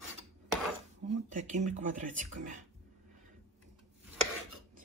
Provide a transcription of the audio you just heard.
Вот такими квадратиками.